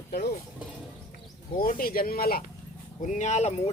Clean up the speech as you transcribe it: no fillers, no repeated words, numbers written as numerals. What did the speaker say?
కోటి జన్మల పుణ్యాల.